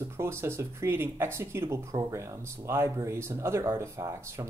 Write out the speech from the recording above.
The process of creating executable programs, libraries, and other artifacts from